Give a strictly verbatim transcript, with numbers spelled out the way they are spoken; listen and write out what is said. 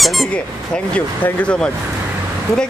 चल ठीक है, thank you, thank you so much. तूने।